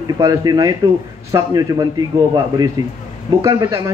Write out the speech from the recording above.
Di Palestina itu safnyo cuma tigo, Pak, berisi. Bukan pecak.